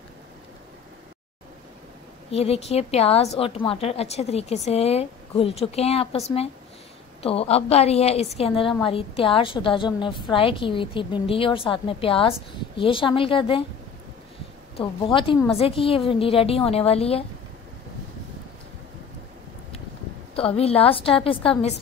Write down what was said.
ये देखिए प्याज और टमाटर अच्छे तरीके से घुल चुके हैं आपस में। तो अब बारी है इसके अंदर हमारी तैयार शुदा जो हमने फ्राई की हुई थी भिंडी और साथ में प्याज, ये शामिल कर दें। तो बहुत ही मज़े की ये भिंडी रेडी होने वाली है। तो अभी लास्ट स्टेप इसका मिस।